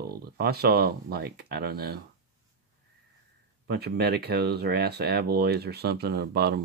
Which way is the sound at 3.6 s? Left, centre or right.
Right.